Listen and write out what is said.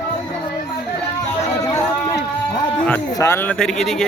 आज चाललं तरी किती.